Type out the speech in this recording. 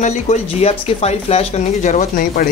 कोई जीएप्स की file flash करने की जरूरत नहीं पड़ेगी।